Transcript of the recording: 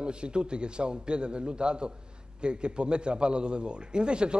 Tutti che ha un piede vellutato che può mettere la palla dove vuole. Invece